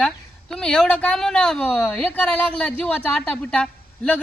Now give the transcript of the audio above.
तुम्ही एवढं काम ना हे करायला लागला जीवाचा आटापिटा लग्न.